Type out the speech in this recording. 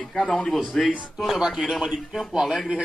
Cada um de vocês, toda a vaqueirama de Campo Alegre.